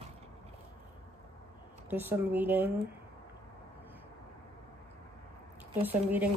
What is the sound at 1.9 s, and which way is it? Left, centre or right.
Speech, centre.